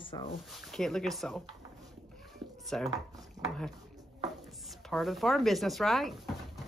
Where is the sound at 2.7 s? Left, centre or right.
Centre.